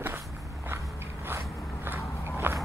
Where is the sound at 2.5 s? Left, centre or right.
Right.